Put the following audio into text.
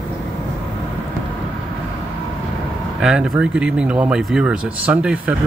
And a very good evening to all my viewers. It's Sunday, February.